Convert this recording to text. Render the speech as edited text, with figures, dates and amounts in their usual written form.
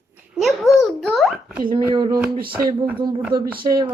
Ne buldun? Bilmiyorum, bir şey buldum. Burada bir şey var.